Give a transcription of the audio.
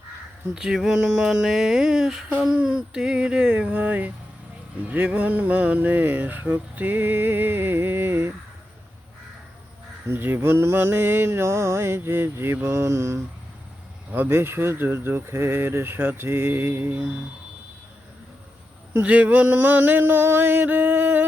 জীবন মানে শান্তি রে ভাই, জীবন মানে শক্তি। জীবন মানে নয় যে জীবন হবে শুধু দুঃখের সাথী। জীবন মানে নয় রে।